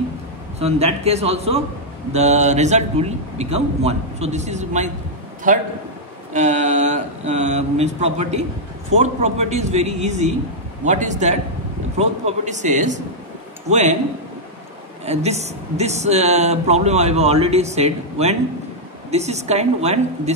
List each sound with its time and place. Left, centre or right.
0.6 s a man's voice: right
15.0 s speech: right